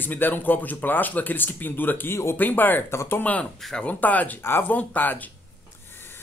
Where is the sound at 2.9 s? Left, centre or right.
Left.